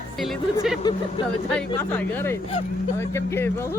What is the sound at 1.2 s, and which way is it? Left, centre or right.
Speech, centre.